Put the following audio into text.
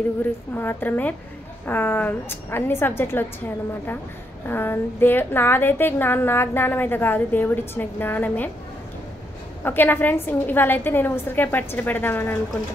ఐదుగురికి మాత్రమే అన్ని సబ్జెక్టులు వచ్చాయన్నమాట. నాదైతే నా జ్ఞానం అయితే కాదు, దేవుడిచ్చిన జ్ఞానమే. ఓకేనా ఫ్రెండ్స్, ఇవాళ అయితే నేను ఉసిరికాయ పచ్చడి పెడదామని అనుకుంటున్నాను.